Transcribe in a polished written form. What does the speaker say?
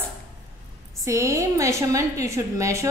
Same measurement you should measure.